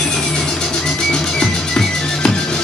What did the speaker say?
(no speech)